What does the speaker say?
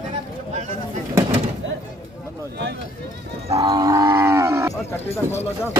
کٹی تاں کھولو جا۔